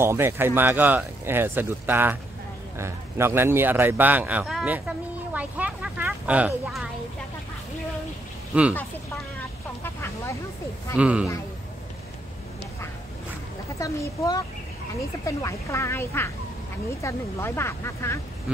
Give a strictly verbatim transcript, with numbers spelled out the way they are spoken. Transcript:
อมเนี่ยใครมาก็เอ่อสะดุดตา อ่านอกนั้นมีอะไรบ้างอ้าว ก็ เนี่ย จะมีไหวแคะนะคะ เออ ใหญ่ๆจะกระถางหนึ่ง อืม แปดสิบบาทสองกระถางร้อยห้าสิบค่ะ อืม ใหญ่ๆเนี่ยค่ะ แล้วก็จะมีพวกอันนี้จะเป็นหวายกลายค่ะ อันนี้จะหนึ่งร้อยบาทนะคะ